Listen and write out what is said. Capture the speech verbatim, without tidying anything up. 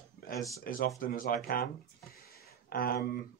as, as often as I can. Um,